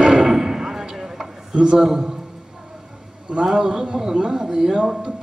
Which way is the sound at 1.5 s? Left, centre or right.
Right.